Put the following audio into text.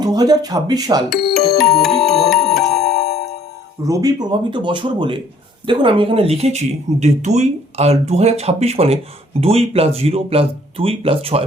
2026 সাল একটি রবি প্রভাবিত বছর। রবি প্রভাবিত বছর বলে দেখুন আমি এখানে লিখেছি যে 2 আর 2026 মানে 2 + 0 + 2 + 6।